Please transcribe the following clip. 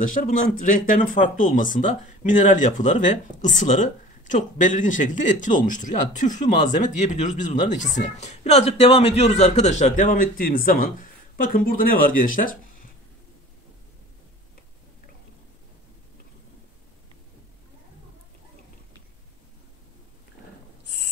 Bunların renklerinin farklı olmasında mineral yapıları ve ısıları çok belirgin şekilde etkili olmuştur. Yani tüflü malzeme diyebiliyoruz biz bunların ikisine. Birazcık devam ediyoruz arkadaşlar. Devam ettiğimiz zaman bakın burada ne var gençler?